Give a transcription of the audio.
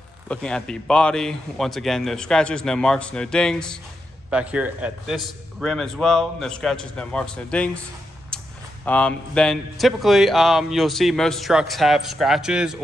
Looking at the body, once again, no scratches, no marks, no dings. Back here at this rim as well, no scratches, no marks, no dings. Then typically you'll see most trucks have scratches.